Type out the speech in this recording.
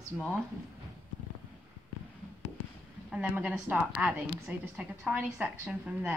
More. And then we're going to start adding. So you just take a tiny section from there.